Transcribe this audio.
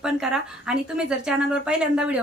पण करा आणि तुम्ही जर चॅनलवर पहिल्यांदा व्हिडिओ.